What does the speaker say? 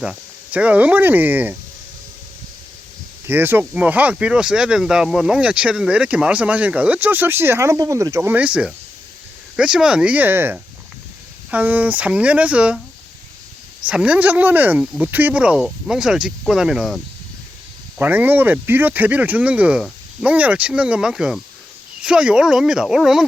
제가 어머님이 계속 뭐 화학 비료 써야 된다, 뭐 농약 쳐야 된다 이렇게 말씀하시니까 어쩔 수 없이 하는 부분들이 조금은 있어요. 그렇지만 이게 한 3년에서 3년 정도면 무투입으로 농사를 짓고 나면은 관행농업에 비료 퇴비를 주는 거, 농약을 치는 것만큼 수확이 올라옵니다. 올라오는.